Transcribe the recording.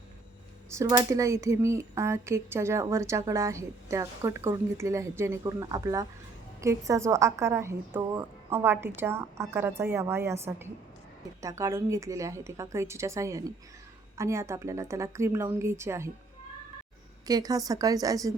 सुरुवातीला इथे मी केकच्या ज्या वरच्या कडा आहेत त्या कट करून घेतलेल्या आहेत, जेणेकरून आपला केकचा जो आकार आहे तो वाटीच्या आकाराचा यावा यासाठी त्या काढून घेतलेल्या आहेत एका कैचीच्या साहाय्याने. आणि आता आपल्याला त्याला क्रीम लावून घ्यायची आहे. केक हा सकाळीच आयसिंग.